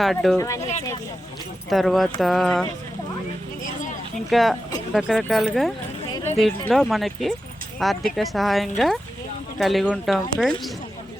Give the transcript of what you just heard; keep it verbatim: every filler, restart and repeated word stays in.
Card, తర్వాత ఇంకా రకరకాలుగా దీంట్లో మనకి ఆర్థిక సహాయంగా కలిగి ఉంటాం ఫ్రెండ్స్.